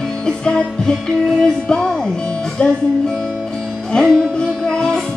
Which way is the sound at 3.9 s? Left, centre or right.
Centre.